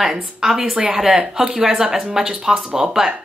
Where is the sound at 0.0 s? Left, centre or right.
Centre.